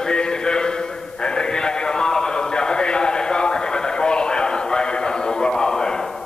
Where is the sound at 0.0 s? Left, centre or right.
Left.